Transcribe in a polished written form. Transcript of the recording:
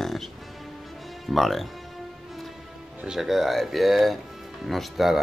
Vale. Si se queda de pie, no está la